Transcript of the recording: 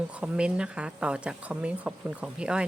คอมเมนต์นะคะ ต่อจากคอมเมนต์ขอบคุณของพี่อ้อย